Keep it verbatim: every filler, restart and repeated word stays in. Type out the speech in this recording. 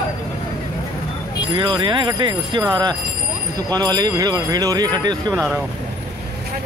भीड़ हो रही है ना इकट्ठी, उसकी बना रहा है। इस दुकान वाले की भीड़ भीड़ हो रही है इकट्ठी, उसकी बना रहा हूँ।